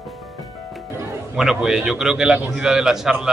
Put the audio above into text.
Bueno, pues yo creo que la acogida de la charla